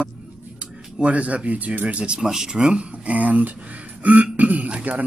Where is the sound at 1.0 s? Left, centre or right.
Right.